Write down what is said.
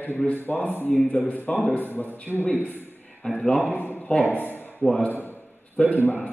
Response in the responders was 2 weeks, and the longest course was 30 months.